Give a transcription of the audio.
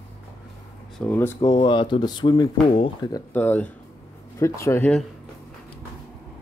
So let's go to the swimming pool. They got the fridge right here.